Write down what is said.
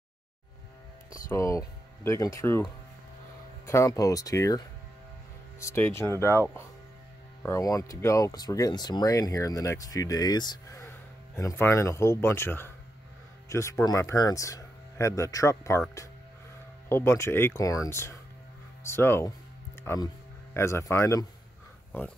So digging through compost here, staging it out where I want it to go because we're getting some rain here in the next few days, and I'm finding a whole bunch of, just where my parents had the truck parked, a whole bunch of acorns. So as I find them, I'm like,